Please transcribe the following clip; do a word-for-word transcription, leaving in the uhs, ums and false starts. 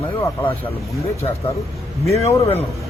ఆ కళాశాలలు ముందే చేస్తారు. మేమెవరు వెళ్ళం.